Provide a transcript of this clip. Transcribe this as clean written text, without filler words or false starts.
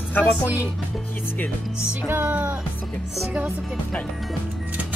タバコに火つける。シガーソケット。シガーソケット。はい。